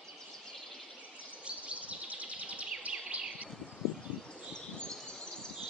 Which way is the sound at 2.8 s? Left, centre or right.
Right.